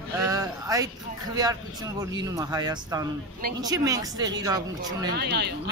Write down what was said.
Այդ քվեարկություն որ լինում է Հայաստանում, ինչի մենք ստեղ իրավունք չունենք։